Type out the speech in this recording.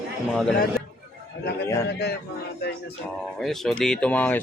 Yung mga ganun. Ayan. Malaki talaga yung mga dinosaur. Okay, so dito mga guys.